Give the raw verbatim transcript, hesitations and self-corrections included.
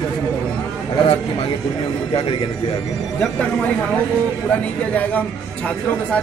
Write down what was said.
अगर आपकी मांगे पूरी नहीं होंगी तो क्या करेंगे आगे? जब तक हमारी मांगों को पूरा नहीं किया जाएगा, हम छात्रों के साथ।